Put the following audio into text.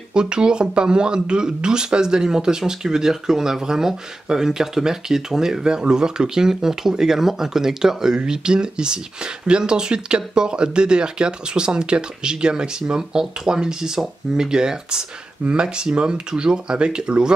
Autour, pas moins de 12 phases d'alimentation, ce qui veut dire qu'on a vraiment une carte mère qui est tournée vers l'overclocking. On trouve également un connecteur 8 pins ici. Viennent ensuite 4 ports DDR4, 64 Go maximum en 3600 MHz maximum, toujours avec